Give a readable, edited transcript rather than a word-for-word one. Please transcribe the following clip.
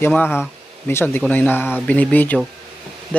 Yamaha. Minsan di ko na binibidyo.